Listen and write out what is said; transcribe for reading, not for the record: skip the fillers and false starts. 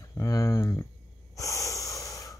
And